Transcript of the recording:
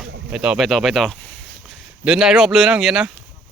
ไปต่อไปต่อไปต่อ เดินได้รอบเลยนะเงียนนะ